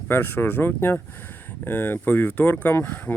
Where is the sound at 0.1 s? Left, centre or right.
Left.